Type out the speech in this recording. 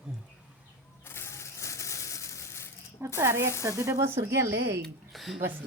তো আর একটা দুটো বছর গেলে বাস।